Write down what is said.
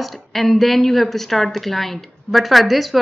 And then you have to start the client. But for this